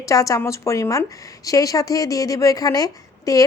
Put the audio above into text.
চা চামচ পরিমাণ। সেই সাথে দিয়ে দিব এখানে তেল।